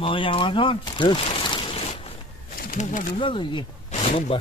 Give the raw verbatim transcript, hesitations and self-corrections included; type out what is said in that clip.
Hı? Tamam.